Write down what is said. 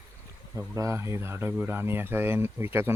एवढा हे झाडं बिडं आणि असं ह्याच्यातून.